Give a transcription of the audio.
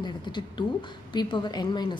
எடுத்துகிட்டு 2 p power n minus.